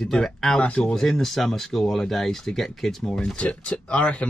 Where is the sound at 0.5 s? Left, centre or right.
Left.